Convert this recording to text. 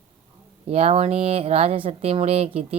यावणी राजसत्तेमुळे किती.